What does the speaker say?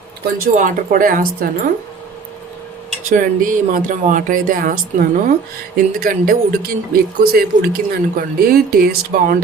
కొంచెం వాటర్ కూడా వేస్తాను. చూడండి, ఈ మాత్రం వాటర్ అయితే వేస్తున్నాను. ఎందుకంటే ఎక్కువసేపు ఉడికింది అనుకోండి టేస్ట్ బాగుంటుంది.